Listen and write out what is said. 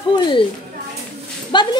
Full. बदली।